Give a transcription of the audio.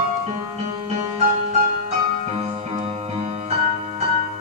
(no speech)